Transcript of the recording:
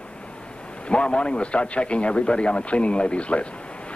Tomorrow morning, we'll start checking everybody on the cleaning ladies list.